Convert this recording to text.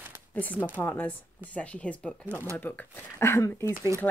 This is my partner's. This is actually his book, not my book. He's been collecting.